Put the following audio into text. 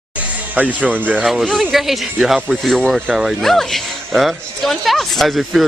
How you feeling there? How was it? Feeling great. You're halfway through your workout right now. Really? Huh? It's going fast. How's it feel?